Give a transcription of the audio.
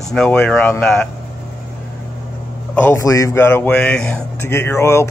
There's no way around that. Hopefully you've got a way to get your oil